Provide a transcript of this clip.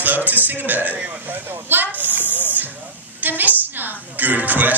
Love to sing about it. What's the Mishnah? Good question.